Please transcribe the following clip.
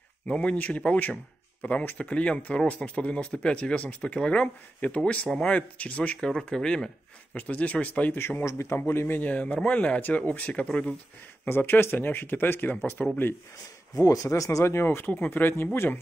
Но мы ничего не получим, потому что клиент ростом 195 и весом 100 кг эту ось сломает через очень короткое время. Потому что здесь ось стоит еще, может быть, там более-менее нормальная, а те оси, которые идут на запчасти, они вообще китайские, там по 100 рублей. Вот, соответственно, заднюю втулку мы пирать не будем.